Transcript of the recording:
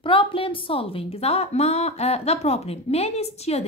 Problem solving. The problem. Many students.